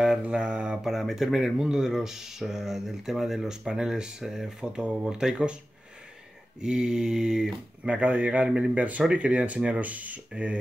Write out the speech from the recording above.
Para meterme en el mundo del tema de los paneles fotovoltaicos y me acaba de llegar el inversor y quería enseñaros.